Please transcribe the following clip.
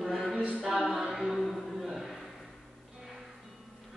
Me gusta Maduro.